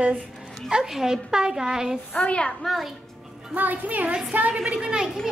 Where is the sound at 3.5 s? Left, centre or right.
Right; by 5.3 s centre.